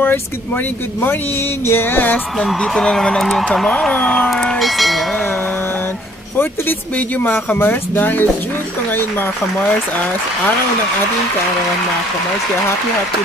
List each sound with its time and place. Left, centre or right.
1.7 s speech: left
2.4 s speech: centre
4.3 s speech: centre
7.2 s speech: left